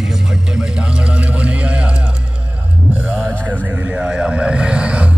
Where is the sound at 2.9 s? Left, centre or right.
Right.